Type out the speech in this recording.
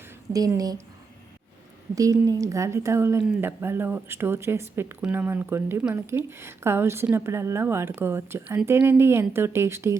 దీన్ని గాలి తగలని డబ్బాలో స్టోర్ చేసి పెట్టుకున్నాం అనుకోండి, మనకి కావాల్సినప్పుడల్లా వాడుకోవచ్చు. అంతేనండి, ఎంతో టేస్టీ.